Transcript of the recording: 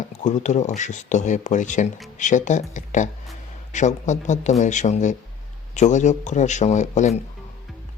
গুরুতর অসুস্থ হয়ে পড়েছেন। শ্বেতা একটা সংবাদ মাধ্যমের সঙ্গে যোগাযোগ করার সময় বলেন।